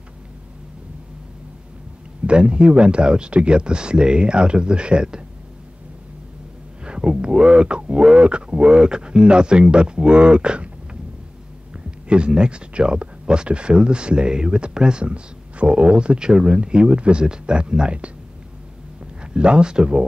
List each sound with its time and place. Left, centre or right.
2.2 s speech: right
6.8 s speech: right
11.7 s speech: right
19.2 s speech: right